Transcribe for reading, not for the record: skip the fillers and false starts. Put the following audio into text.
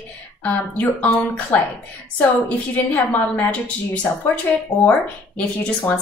your own clay. So if you didn't have Model Magic to do your self-portrait, or if you just want